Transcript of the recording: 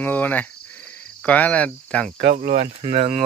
Ngô này quá là đẳng cấp luôn. Nương.